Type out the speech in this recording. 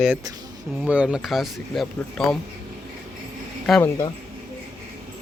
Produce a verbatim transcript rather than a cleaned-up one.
आहेत मुंबईवरनं खास इकडे आपलं टॉम. काय म्हणता?